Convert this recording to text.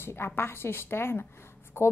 A parte externa ficou